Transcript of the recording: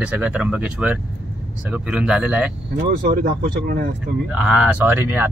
सगळं त्र्यंबकेश्वर सगळं फिरून झालेलं आहे. सॉरी, दाखवू शकलो नाही जास्त मी. हा, सॉरी, मी.